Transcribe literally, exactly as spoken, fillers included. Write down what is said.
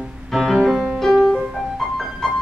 (no speech)